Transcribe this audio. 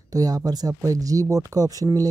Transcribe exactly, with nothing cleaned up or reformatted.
तो यहाँ पर से आपको एक जी बोट का ऑप्शन मिलेगा।